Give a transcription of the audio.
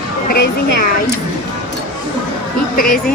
R$ 13 e R$ 13.